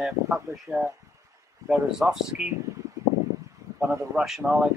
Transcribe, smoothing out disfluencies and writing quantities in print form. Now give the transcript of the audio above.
Their publisher, Berezovsky, one of the Russian oligarchs.